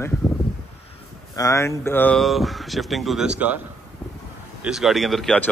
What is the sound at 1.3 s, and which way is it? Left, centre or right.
A man's voice, centre.